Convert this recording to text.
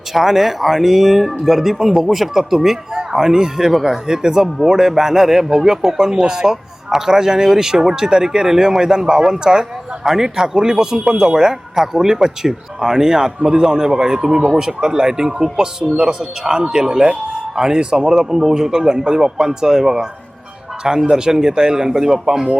छान आहे आणि गर्दी पण बघू शकतात तुम्ही. आणि हे बघा, हे त्याचं बोर्ड आहे, बॅनर आहे, भव्य कोकण महोत्सव, 11 जानेवारी शेवटची तारीख आहे, रेल्वे मैदान, बावनचाळ आणि ठाकुर्लीपासून पण जवळ आहे, ठाकुर्ली पश्चिम. आणि आतमध्ये जाऊन हे बघा, हे तुम्ही बघू शकतात, लाइटिंग खूपच सुंदर असं छान केलेलं आहे. आणि समोरच आपण बघू शकतो गणपती बाप्पांचं, हे बघा, छान दर्शन घेता येईल, गणपती बाप्पा.